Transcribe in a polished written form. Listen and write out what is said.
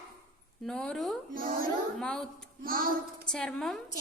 నోరు, మౌత్. చర్మం.